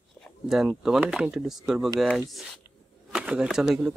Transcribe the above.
দেন তোমাদেরকে ইন্ট্রোডিউস করবো গাইস। তো গাইস চলো এগুলো।